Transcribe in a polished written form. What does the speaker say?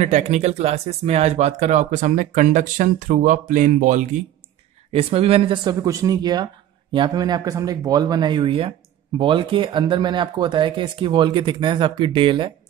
Technical classes में आज बात कर रहा हूँ आपके सामने conduction through a plane ball की। इसमें भी मैंने जस्ट अभी कुछ नहीं किया, यहाँ पे मैंने आपके सामने एक बॉल बनाई हुई है। बॉल के अंदर मैंने आपको बताया कि इसकी बॉल की थिकनेस आपकी डेल है।